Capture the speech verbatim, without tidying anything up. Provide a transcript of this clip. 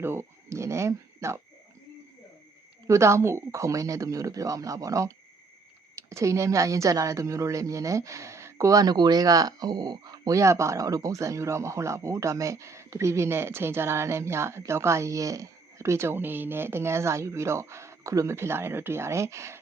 လို့မြင်တယ်။နောက်ရိုးသားမှုခုံမင်တဲ့သူမျိုးလို့ပြောရမလားပေါ့နော်။အချိန်နဲ့မျှရင့်ကျက်လာတဲ့သူမျိုးလို့လည်းမြင်တယ်။ကိုကငကိုတွေကဟိုမွေးရပါတော့အဲ့လိုပုံစံမျိုးတော့မဟုတ်လာဘူး။ဒါမဲ့တဖြည်းဖြည်းနဲ့အချိန်ကြာလာတဲ့မျှလောကကြီးရဲ့အတွေ့အကြုံတွေနဲ့သင်ခန်းစာယူပြီးတော့အခုလိုမျိုးဖြစ်လာတယ်လို့တွေ့ရတယ်။